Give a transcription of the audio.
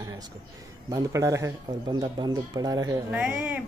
है इसको बंद पड़ा रहे और बंदा बंद पड़ा रहे। नहीं।